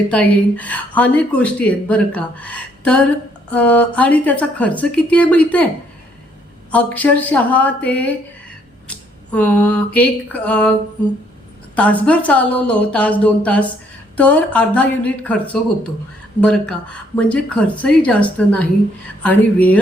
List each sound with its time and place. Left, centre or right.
0.1 s speech: centre
6.7 s speech: centre
9.3 s speech: centre
11.8 s speech: centre
16.4 s speech: centre